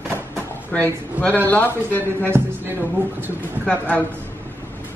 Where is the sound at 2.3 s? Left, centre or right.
Right.